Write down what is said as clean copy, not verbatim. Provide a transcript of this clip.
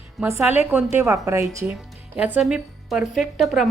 मसाले कोणते वापरायचे याचं मी परफेक्ट प्रमाण.